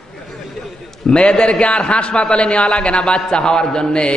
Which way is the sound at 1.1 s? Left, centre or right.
Left.